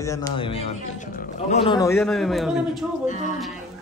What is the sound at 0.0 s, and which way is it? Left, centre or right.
A man's voice, centre.